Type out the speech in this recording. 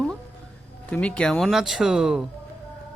তুমি কেমন আছো?